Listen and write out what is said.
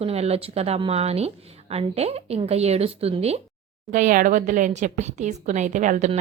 వెళ్ళొచ్చు కదమ్మా అని అంటే ఇంకా ఏడుస్తుంది. ఇంకా ఏడవద్దులే అని చెప్పి తీసుకుని అయితే వెళ్తున్నా.